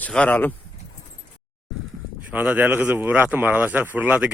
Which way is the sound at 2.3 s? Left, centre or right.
Right.